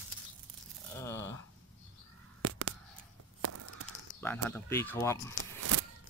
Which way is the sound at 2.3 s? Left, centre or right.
Right.